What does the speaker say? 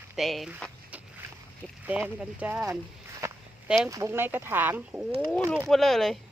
แตง เก็บแตงกันจ้า แตงปลูกในกระถางโอ้ลูกเบ้อเร่อเลย